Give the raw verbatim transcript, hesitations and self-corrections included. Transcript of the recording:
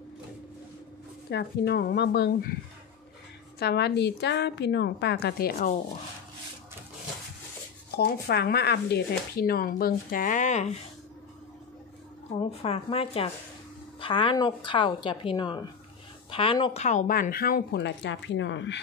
จ้าพี่น้องมาเบิง สวัสดีจ้าพี่น้องป้ากะเทเอา ของฝากมาอัปเดตให้พี่น้องเบิงจ้า ของฝากมาจาก ผานกเขาจ้าพี่น้อง ผานกเขาบ้านเฮาพุ่นละจ้าพี่น้อง